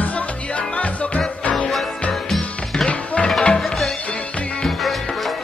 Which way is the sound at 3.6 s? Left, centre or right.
Centre.